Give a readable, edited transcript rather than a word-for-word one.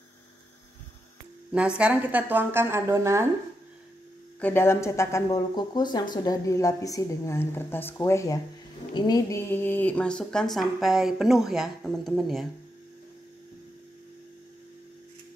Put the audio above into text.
Nah, sekarang kita tuangkan adonan ke dalam cetakan bolu kukus yang sudah dilapisi dengan kertas kue ya. Ini dimasukkan sampai penuh ya teman-teman ya.